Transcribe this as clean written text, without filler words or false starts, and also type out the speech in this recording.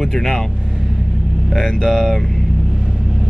Winter now, and.